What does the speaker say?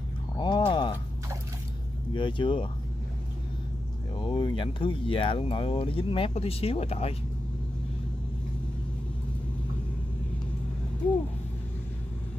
Ồ, ghê chưa. Ôi, nhảnh thứ già luôn nội ơi, nó dính mép có tí xíu rồi trời.